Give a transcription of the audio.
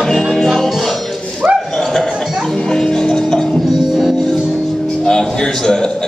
Here's a